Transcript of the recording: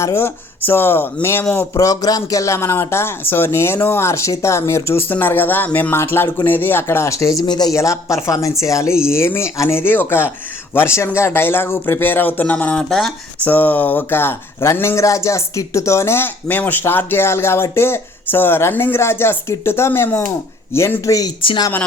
So మేము ప్రోగ్రామ్కి వెళ్ళామన్నమాట. సో నేను హర్షిత, మీరు చూస్తున్నారు కదా, మేము మాట్లాడుకునేది అక్కడ స్టేజ్ మీద ఎలా పర్ఫార్మెన్స్ చేయాలి ఏమి అనేది ఒక వర్షన్గా డైలాగు ప్రిపేర్ అవుతున్నాం అనమాట. సో ఒక రన్నింగ్ రాజా స్కిట్తోనే మేము స్టార్ట్ చేయాలి కాబట్టి, సో రన్నింగ్ రాజా స్కిట్తో మేము ఎంట్రీ ఇచ్చినామన్నమాట.